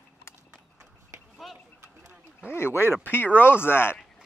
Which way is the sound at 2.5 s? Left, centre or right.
Left.